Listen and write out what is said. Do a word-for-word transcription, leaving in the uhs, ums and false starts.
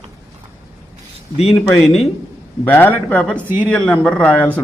దీనిపైని ballot paper serial number రాయాల్సి.